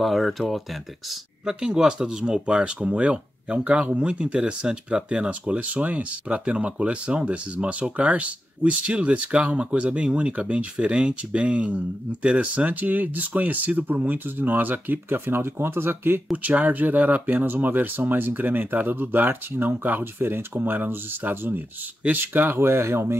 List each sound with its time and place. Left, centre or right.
0.0 s speech: centre
1.4 s speech: centre; by 16.2 s right
16.4 s speech: right
22.6 s speech: right